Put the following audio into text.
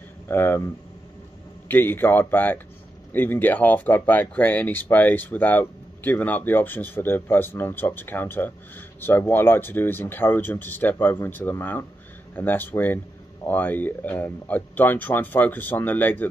Get your guard back, even get half guard back, create any space without giving up the options for the person on top to counter. So what I like to do is encourage them to step over into the mount, and that's when I don't try and focus on the leg that